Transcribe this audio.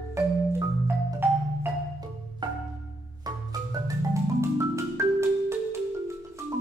(no speech)